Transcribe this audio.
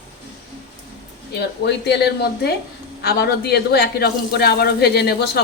এবার ওই তেলের মধ্যে আবারও দিয়ে দেবো, একই রকম করে আবারও ভেজে নেব। সব।